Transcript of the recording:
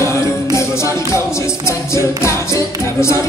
Everybody goes, it's better got it. Everybody.